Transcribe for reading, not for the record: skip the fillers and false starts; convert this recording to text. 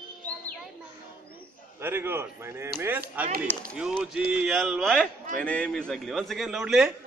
Very good. My name is Ugly. UGLY. My name is Ugly. Once again, loudly.